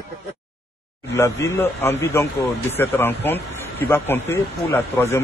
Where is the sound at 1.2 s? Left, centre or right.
Centre.